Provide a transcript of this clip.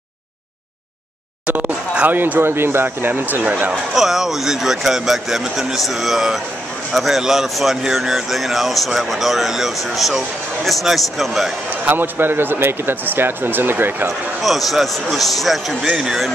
So, how are you enjoying being back in Edmonton right now? Oh, I always enjoy coming back to Edmonton. I've had a lot of fun here and everything, and I also have a daughter that lives here, so it's nice to come back. How much better does it make it that Saskatchewan's in the Grey Cup? Well, with Saskatchewan being here, it